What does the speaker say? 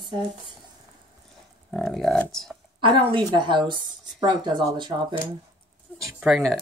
Set. All right, we got. I don't leave the house. Sprout does all the shopping. She's pregnant.